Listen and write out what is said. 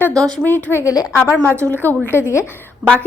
10 minute হয়ে গেলে আবার মাছগুলোকে উল্টে দিয়ে বাকি।